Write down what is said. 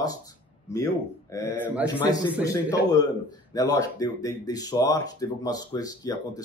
Meu é de mais de 100% ao ano. Né? Lógico, dei sorte, teve algumas coisas que aconteceram.